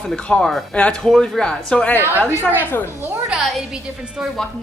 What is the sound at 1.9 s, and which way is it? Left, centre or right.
Speech, left.